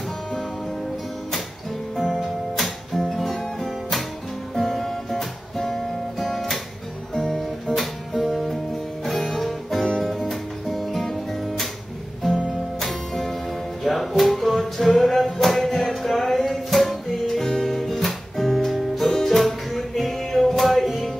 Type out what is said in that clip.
อยากโอบกอดเธอรักไว้แนบกายฝันดี จดจำคืนนี้เอาไว้อีก